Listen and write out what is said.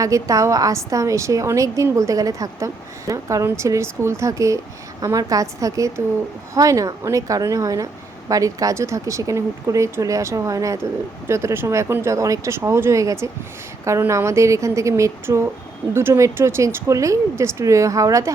আগে তাও আসতাম, এসে অনেক দিন বলতে গেলে থাকতাম না, কারণ ছেলের স্কুল থাকে, আমার কাজ থাকে, তো হয় না, অনেক কারণে হয় না, বাড়ির কাজও থাকে, সেখানে হুট করে চলে আসাও হয় না এত যতটা সময়। এখন অনেকটা সহজ হয়ে গেছে, কারণ আমাদের এখান থেকে মেট্রো, দুটো মেট্রো চেঞ্জ করলেই জাস্ট হাওড়াতে।